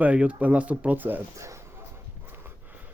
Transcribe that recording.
JP na 100%.